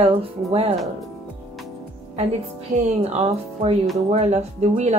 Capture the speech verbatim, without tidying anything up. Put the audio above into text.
Well, and it's paying off for you. The world of the wheel.